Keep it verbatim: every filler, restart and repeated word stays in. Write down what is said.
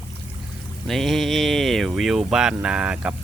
นี่วิวบ้านนากับ